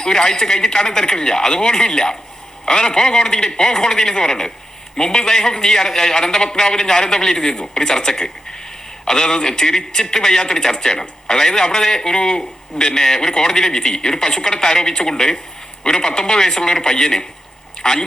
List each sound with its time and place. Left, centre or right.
0.0 s a man's voice: left